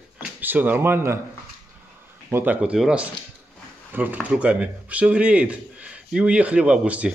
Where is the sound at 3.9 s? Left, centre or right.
Right.